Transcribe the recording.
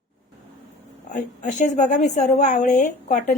असेच बघा मी सर्व आवळे कॉटन.